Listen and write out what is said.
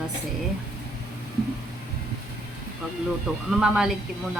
Kasi pagluto, mamamalengke muna.